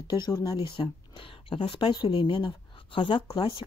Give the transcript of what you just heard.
Журналисі. Жарасбай Сүлейменов қазақ классик.